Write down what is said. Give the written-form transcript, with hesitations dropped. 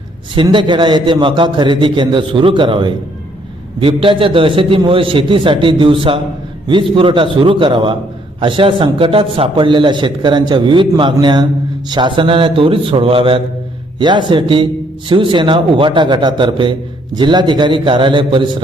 सिंदखेडा येथे मका खरेदी केंद्र सुरू करावे, बिबट्याच्या दहशतीमुळे शेतीसाठी दिवसा वीज पुरवठा सुरू करावा, अशा संकटात सापडलेल्या शेतकऱ्यांच्या विविध मागण्या शासनाने त्वरित सोडवाव्यात, यासाठी शिवसेना उबाठा गटातर्फे जिल्हाधिकारी कार्यालय परिसरात.